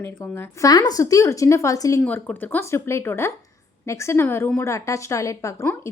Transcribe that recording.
பண்ணியிருக்கோங்க. ஃபேனை சுற்றி ஒரு சின்ன fall ceiling work கொடுத்துருக்கோம் ஸ்ட்ரிப் லைட்டோட. நெக்ஸ்ட்டு நம்ம ரூமோட அட்டாச் டாய்லெட் பார்க்குறோம்.